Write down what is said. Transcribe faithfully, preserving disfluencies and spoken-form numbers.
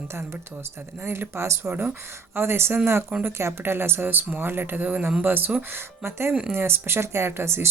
ಅಂತ ಅಂದ್ಬಿಟ್ಟು ತೋರಿಸ್ತಾ ಇದೆ. ನಾನು ಇಲ್ಲಿ ಪಾಸ್ವರ್ಡು ಅವ್ರ ಹೆಸರನ್ನ ಹಾಕ್ಕೊಂಡು capital letters, small letter, numbers ಮತ್ತು ಸ್ಪೆಷಲ್ ಕ್ಯಾರೆಕ್ಟರ್ಸ್.